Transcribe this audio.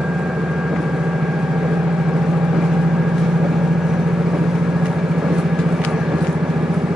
(no speech)